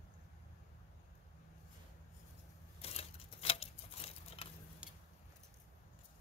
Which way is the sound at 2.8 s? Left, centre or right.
Left.